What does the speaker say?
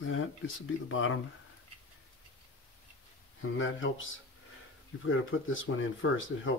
This will be the bottom, and that helps. You've got to put this one in first. It helps.